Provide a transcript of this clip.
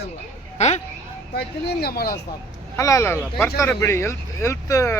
ಹಾಂ. ಕ್ಲೀನ್గా ಮಾಡೇస్తాం. ಅಲ್ಲ ಅಲ್ಲ ಅಲ್ಲ, ಬರ್ತಾರೆ ಬಿಡಿ. ಹೆಲ್ತ್.